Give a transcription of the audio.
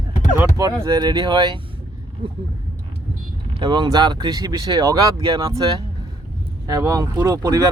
ঝটপট যে রেডি হয় এবং যার কৃষি বিষয়ে অগাধ জ্ঞান আছে এবং পুরো পরিবার।